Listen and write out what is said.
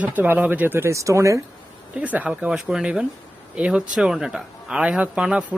সবচেয়ে ভালো হবে, যেহেতু এটা স্টোনের, ঠিক আছে, হালকা ওয়াশ করে নেবেন। এই হচ্ছে ওড়নাটা, 2.5 হাত পানা, ফুল।